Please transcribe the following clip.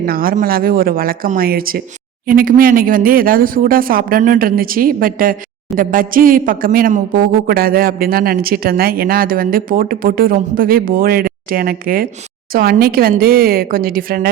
நார்மலாகவே ஒரு வழக்கமாயிருச்சு. எனக்குமே அன்றைக்கி வந்து ஏதாவது சூடாக சாப்பிடணுன்னு இருந்துச்சு. பட் இந்த பஜ்ஜி பக்கமே நம்ம போகக்கூடாது அப்படின்னு தான் நினச்சிட்டு இருந்தேன். ஏன்னா அது வந்து போட்டு போட்டு ரொம்பவே போர் அடிச்சு எனக்கு. ஸோ அன்னைக்கு வந்து கொஞ்சம் டிஃப்ரெண்ட்டாக.